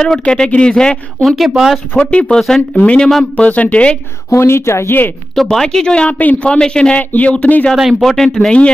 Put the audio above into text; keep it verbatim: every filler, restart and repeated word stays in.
Categories है उनके पास चालीस percent minimum percentage होनी चाहिए। तो बाकी जो यहाँ पे इंफॉर्मेशन है ये उतनी ज्यादा इंपॉर्टेंट नहीं है।